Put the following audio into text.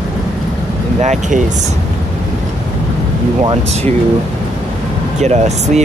In that case, you want to get a sleeve.